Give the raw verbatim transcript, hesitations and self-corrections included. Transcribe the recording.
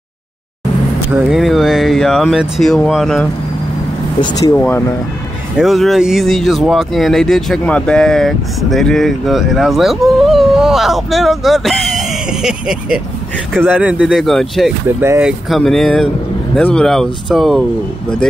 But anyway, y'all, I'm at Tijuana. It's Tijuana. It was really easy. You just walk in. They did check my bags. They did go, and I was like, ooh, I hope they don't go there. Because I didn't think they were gonna check the bag coming in. That's what I was told. But they